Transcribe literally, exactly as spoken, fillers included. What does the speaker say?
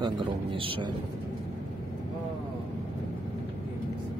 Огромнейшая.